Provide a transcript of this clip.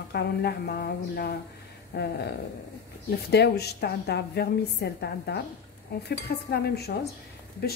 قارون لعمه ولا الفداوج تاع الدار، vermicelle تاع الدار. On fait presque la même chose. باش.